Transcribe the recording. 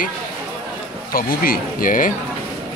The Movie. 예.